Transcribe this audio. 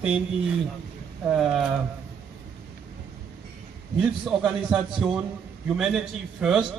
Den die Hilfsorganisation Humanity First.